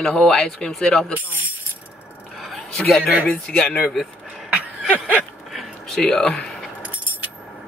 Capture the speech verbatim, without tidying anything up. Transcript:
The whole ice cream slid off the cone. She got nervous. She got nervous. She uh.